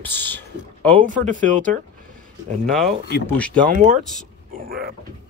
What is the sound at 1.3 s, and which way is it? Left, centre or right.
Speech, right.